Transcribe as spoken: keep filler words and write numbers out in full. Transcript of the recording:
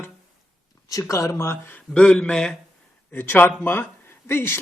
Çıkarma, bölme, çarpma ve işlem.